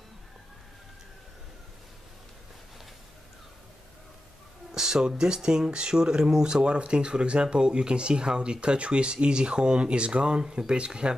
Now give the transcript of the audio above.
So this thing sure removes a lot of things. For example, you can see how the TouchWiz EasyHome is gone. You basically have